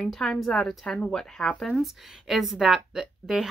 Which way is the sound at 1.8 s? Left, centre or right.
Centre.